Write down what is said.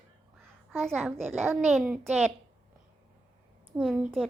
พอ3เสร็จแล้ว 1 7 1 7